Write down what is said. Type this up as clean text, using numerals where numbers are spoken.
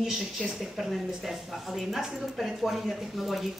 Чистих перлин мистецтва, але й внаслідок перетворення технологій.